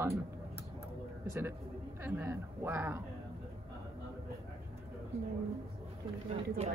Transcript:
Isn't it? And then, wow. And then do the